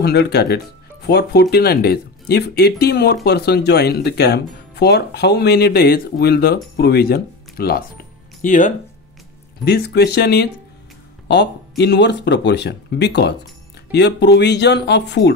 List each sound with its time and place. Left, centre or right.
0.0 s speech: left
9.7 s speech: left